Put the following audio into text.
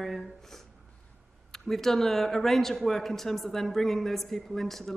We've done a range of work in terms of then bringing those people into the